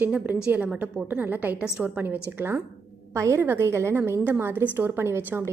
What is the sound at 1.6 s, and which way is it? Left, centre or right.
Speech, centre.